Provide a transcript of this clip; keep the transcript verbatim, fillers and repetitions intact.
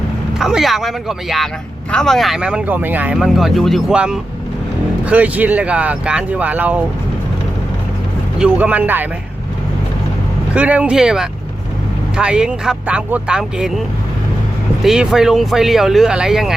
ถามว่ายากไหมมันก็ไม่ยากนะถามว่าง่ายไหมมันก็ไม่ง่าย มันก็อยู่ที่ความ เคยชินแล้วก็การที่ว่าเรา อยู่กับมันได้ไหม คือในกรุงเทพอะ ถ้าเองขับตามกฎตามเกณฑ์ ตีไฟลงไฟเลี้ยวหรืออะไรยังไง